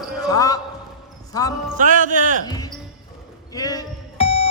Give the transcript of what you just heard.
4, 3, 싸야 돼. 2, 1.